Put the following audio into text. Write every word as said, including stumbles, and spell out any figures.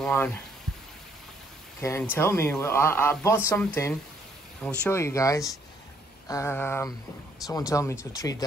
One can tell me. Well, I, I bought something. I will show you guys. Um, someone tell me to treat that.